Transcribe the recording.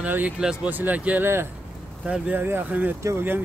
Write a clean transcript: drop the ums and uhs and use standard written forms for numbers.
Kanalga klass bosinglar akalar. Tarbiyaviy ahamiyatga bo'lgan.